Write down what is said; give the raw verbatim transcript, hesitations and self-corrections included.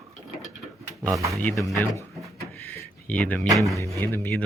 Ладно, їдемо, їдемо. Їдемо, їдемо, їдемо, їдемо.